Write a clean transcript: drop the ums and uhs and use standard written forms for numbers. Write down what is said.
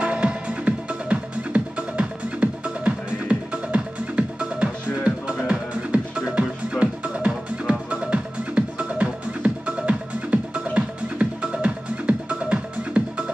Nai, a še nove regušče koč pers na bab praza za popers.